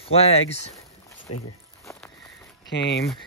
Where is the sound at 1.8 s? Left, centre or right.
Centre.